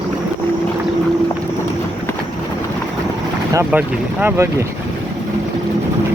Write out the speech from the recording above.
હા ભાગી, હા ભાગી.